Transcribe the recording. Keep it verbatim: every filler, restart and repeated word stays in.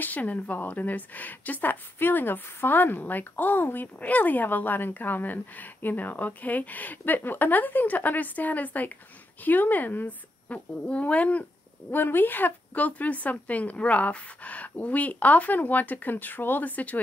Involved, and there's just that feeling of fun, like, oh, we really have a lot in common, you know, okay? But another thing to understand is, like, humans, when when we have go through something rough, we often want to control the situation.